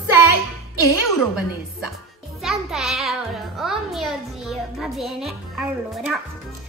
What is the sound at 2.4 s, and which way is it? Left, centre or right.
A child's voice, centre.